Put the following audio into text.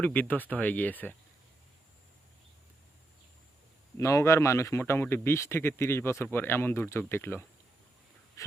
বিধ্বস্ত হয়ে গিয়েছে। নওগাঁর মানুষ মোটামুটি 20 থেকে 30 বছর পর এমন দুর্যোগ দেখল।